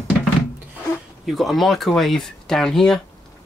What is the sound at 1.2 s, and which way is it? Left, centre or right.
Speech, centre.